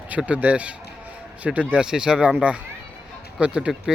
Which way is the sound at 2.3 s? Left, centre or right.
Right.